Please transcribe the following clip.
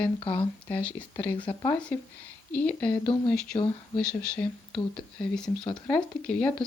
ТНК, теж із старих запасів. І думаю, що, вишивши тут 800 хрестиків, я